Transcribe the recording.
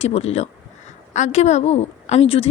বলিল, আজ্ঞে বাবু, আমি।